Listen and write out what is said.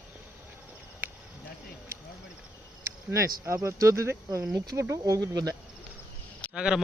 Nice. ತೋದಿದೆ, ಮುಗಿಸ್ಬಿಟ್ಟು ಹೋಗ್ಬಿಟ್ಟು ಬಂದೆ. ಸಾಗರ.